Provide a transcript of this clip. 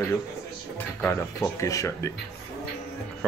You, take off the fucking shirt deh.